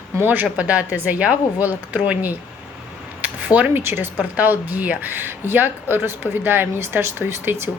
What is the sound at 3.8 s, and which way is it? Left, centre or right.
Speech, right.